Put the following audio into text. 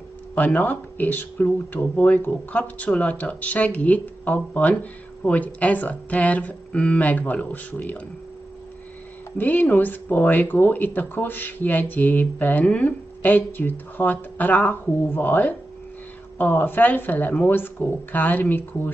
A Nap és Plutó bolygó kapcsolata segít abban, hogy ez a terv megvalósuljon. Vénusz bolygó itt a Kos jegyében együtt hat Ráhúval, a felfele mozgó kármikus.